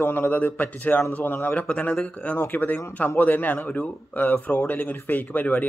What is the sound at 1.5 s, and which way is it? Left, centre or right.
A man's voice, left.